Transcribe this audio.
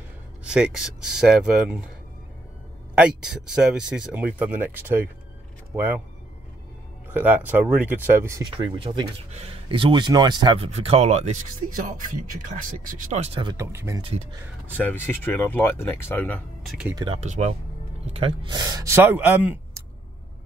6, 7, 8 services, and we've done the next two. Wow. Look at that. So a really good service history, which I think is always nice to have for a car like this, because these are future classics. It's nice to have a documented service history, and I'd like the next owner to keep it up as well. Okay, so.